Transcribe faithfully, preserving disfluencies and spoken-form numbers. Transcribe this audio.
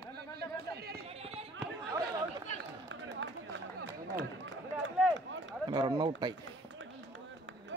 റണ്ണൗട്ടായി.